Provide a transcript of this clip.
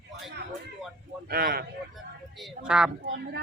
ครับ